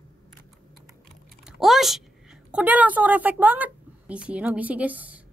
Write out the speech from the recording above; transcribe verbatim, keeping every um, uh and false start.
Ush, kok dia langsung refleks banget? B C, no B C guys.